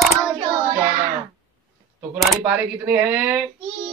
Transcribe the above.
14। तो कुरानी पारे कितने हैं?